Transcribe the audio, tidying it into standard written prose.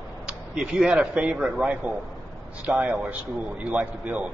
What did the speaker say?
If you had a favorite rifle style or school you like to build,